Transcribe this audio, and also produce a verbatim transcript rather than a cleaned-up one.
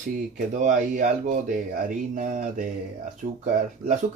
Si quedó ahí algo de harina, de azúcar. El azúcar.